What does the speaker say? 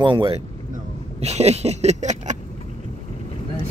One way. No.